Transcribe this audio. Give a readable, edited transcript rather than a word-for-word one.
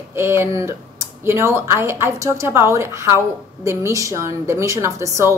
And you know, I've talked about how the mission of the soul.